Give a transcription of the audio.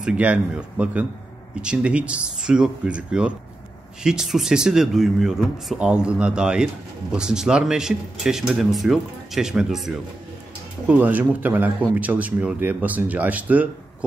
Su gelmiyor. Bakın içinde hiç su yok gözüküyor. Hiç su sesi de duymuyorum su aldığına dair. Basınçlar mı eşit? Çeşmede mi su yok? Çeşmede su yok. Kullanıcı muhtemelen kombi çalışmıyor diye basıncı açtı.